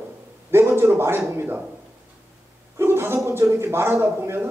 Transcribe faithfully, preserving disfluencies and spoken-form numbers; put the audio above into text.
네 번째로 말해봅니다. 그리고 다섯 번째로 이렇게 말하다 보면은.